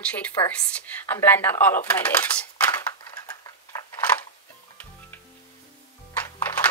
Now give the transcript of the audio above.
Shade first and blend that all over my lid.